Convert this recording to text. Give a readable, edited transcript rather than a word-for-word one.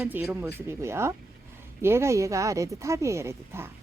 현재 이런 모습이고요. 얘가 레드탑이에요. 레드탑.